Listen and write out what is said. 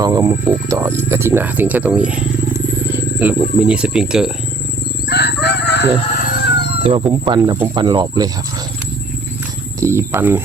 องก็มาปลูกต่ออีกอาทิตย์หน้าถึงแค่ตรงนี้ ระบบมินิสปริงเกอร์ นะ แต่ว่าผมปั่นนะผมปั่นรอบเลยครับ ที่ปั่น